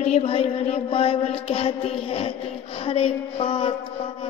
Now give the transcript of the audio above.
प्रिय भाई बहनों, बाइबल कहती है हर एक बात।